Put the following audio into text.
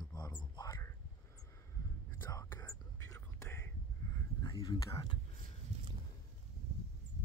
A bottle of water. It's all good. Beautiful day. And I even got.